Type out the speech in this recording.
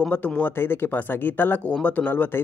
9:35ಕ್ಕೆ ಪಾಸಾಗಿ ತಲಕ್ 9:45.